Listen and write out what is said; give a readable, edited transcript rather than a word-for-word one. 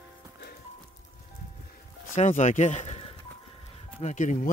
Sounds like it. I'm not getting wet.